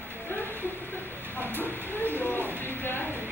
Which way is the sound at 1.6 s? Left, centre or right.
Left.